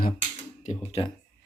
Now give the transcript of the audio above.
ครับ เดี๋ยวผมจะ